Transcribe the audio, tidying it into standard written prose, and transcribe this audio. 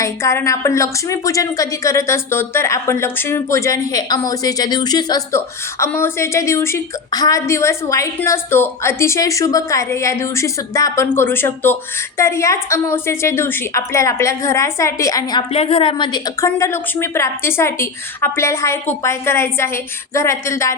कारण आपण लक्ष्मीपूजन कधी करत असतो, तर आपण लक्ष्मीपूजन हे अमावस्येच्या दिवशीच असतो. अमावस्येच्या दिवशी हा दिवस वाईट नसतो, अतिशय शुभ कार्य या दिवशी सुद्धा आपण करू शकतो. तर याच अमावस्येच्या दिवशी आपल्याला आपल्या घरासाठी आणि आपल्या घरामध्ये अखंड लक्ष्मी प्राप्तीसाठी आपल्याला हा एक उपाय करायचा आहे. घरातील दार.